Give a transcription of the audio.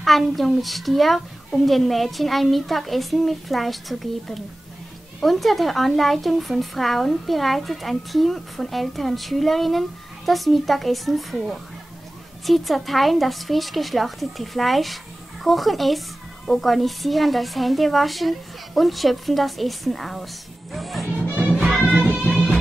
Einen jungen Stier, um den Mädchen ein Mittagessen mit Fleisch zu geben. Unter der Anleitung von Frauen bereitet ein Team von älteren Schülerinnen das Mittagessen vor. Sie zerteilen das frisch geschlachtete Fleisch, kochen es, organisieren das Händewaschen und schöpfen das Essen aus.